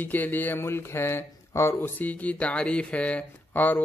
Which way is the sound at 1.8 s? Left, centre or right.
Left.